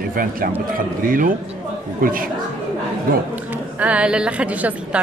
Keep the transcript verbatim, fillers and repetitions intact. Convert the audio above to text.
Event اللي عم بتحضري له وكل شيء. Go. آه لاله خديجة سلطان.